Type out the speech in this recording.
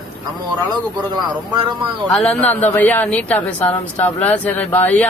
நம்ம ஓரளவுக்கு பொறுக்கலாம், ரொம்ப நேரமா. அதுல இருந்து அந்த பையா நீட்டா பேச ஆரம்பிச்சிட்டாப்ல. சரி பையா.